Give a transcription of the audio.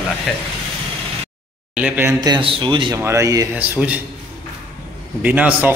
है। पहले पहनते हैं शूज, हमारा ये है शूज, बिना सॉक्स।